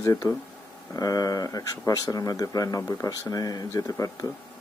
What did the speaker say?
যেত, 100%-এর মধ্যে প্রায় 90%-এ যেতে পারতো।